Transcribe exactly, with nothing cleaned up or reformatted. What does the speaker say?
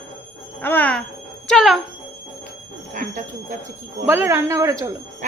আমা চলো। কানটা চুলকাচ্ছে, কি করবো? বলো রান্নাঘরে চলো।